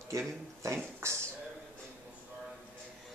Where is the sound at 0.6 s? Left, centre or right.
Right.